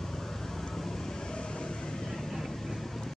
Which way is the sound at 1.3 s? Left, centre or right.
Left.